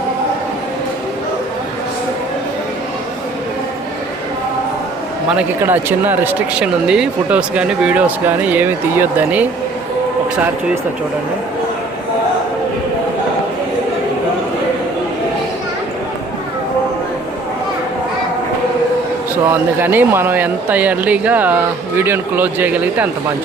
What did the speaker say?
మనకి ఇక్కడ చిన్న రిస్ట్రిక్షన్ ఉంది, ఫొటోస్ కానీ వీడియోస్ కానీ ఏమి తీయొద్దని. ఒకసారి చూపిస్తా చూడండి. సో అందుకని మనం ఎంత ఎర్లీగా వీడియోని క్లోజ్ చేయగలిగితే అంత మంచిది.